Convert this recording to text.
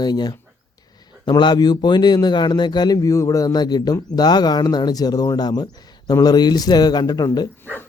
കഴിഞ്ഞാൽ നമ്മൾ ആ വ്യൂ പോയിന്റ് നിന്ന് കാണുന്നേക്കാളും വ്യൂ ഇവിടെ നിന്നാൽ കിട്ടും. ദാ കാണുന്നതാണ് ചെറുതോണി ഡാം. നമ്മൾ റീൽസിലൊക്കെ കണ്ടിട്ടുണ്ട്.